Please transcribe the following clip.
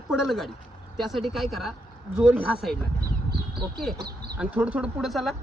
पडल गाडी, त्यासाठी काय करा, जोर ह्या साईडला द्या. ओके, आणि थोडं थोडं पुढे चला.